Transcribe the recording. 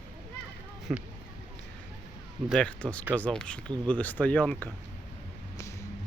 Дехто сказав, що тут буде стоянка.